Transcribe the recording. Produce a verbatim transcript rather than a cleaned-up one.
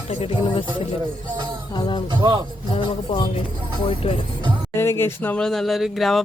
ഇട്ടിരിക്കുന്ന ബസ്സിൽ. അതാണ്. എന്നാൽ നമുക്ക് പോകാൻ ഗൈസ്, പോയിട്ട് വരാം. അങ്ങനെ ഗൈസ്, നമ്മൾ നല്ലൊരു ഗ്രാമ.